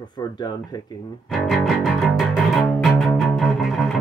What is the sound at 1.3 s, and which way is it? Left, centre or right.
Music, centre.